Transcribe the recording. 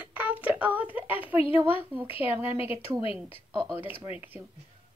After all the effort, you know what? Who cares? I'm gonna make it two winged. Uh oh, that's working too.